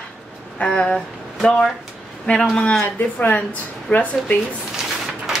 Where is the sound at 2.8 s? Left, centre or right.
Left.